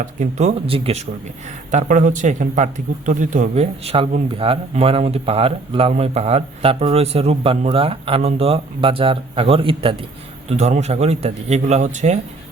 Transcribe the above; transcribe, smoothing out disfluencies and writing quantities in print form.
কিন্তু জিজ্ঞেস করবে। তারপরে হচ্ছে এখানে প্রার্থীকে উত্তর দিতে হবে শালবন বিহার, ময়নামতি পাহাড়, লালমাই পাহাড়, তারপরে রয়েছে রূপবানমুড়া, আনন্দ বাজার সাগর ইত্যাদি, তো ধর্মসাগর ইত্যাদি। এগুলা হচ্ছে।